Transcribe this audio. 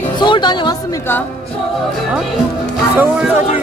서울 다녀왔습니까? 서울 어디?